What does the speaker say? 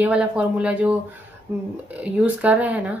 ये वाला फॉर्मूला जो यूज़ कर रहे हैं ना।